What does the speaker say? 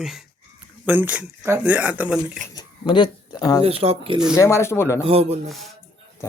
बंद केलं. काय? म्हणजे आता बंद केलं. म्हणजे म्हणजे स्टॉप केले. जय महाराष्ट्र बोललो ना? हो, बोललो.